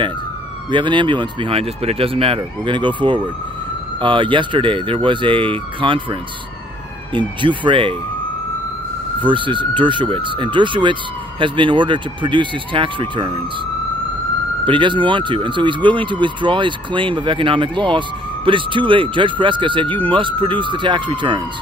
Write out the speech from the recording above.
We have an ambulance behind us, but it doesn't matter. We're going to go forward. Yesterday, there was a conference in Giuffre versus Dershowitz. And Dershowitz has been ordered to produce his tax returns, but he doesn't want to. And so he's willing to withdraw his claim of economic loss, but it's too late. Judge Preska said, you must produce the tax returns.